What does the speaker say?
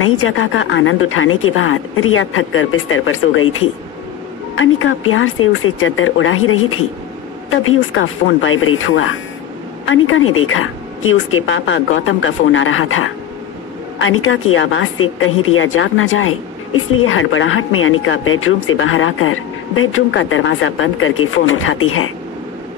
नई जगह का आनंद उठाने के बाद रिया थककर बिस्तर पर सो गई थी। अनिका प्यार से उसे चद्दर उड़ा ही रही थी, तभी उसका फोन वाइब्रेट हुआ। अनिका ने देखा कि उसके पापा गौतम का फोन आ रहा था। अनिका की आवाज से कहीं रिया जाग न जाए, इसलिए हड़बड़ाहट में अनिका बेडरूम से बाहर आकर बेडरूम का दरवाजा बंद करके फोन उठाती है।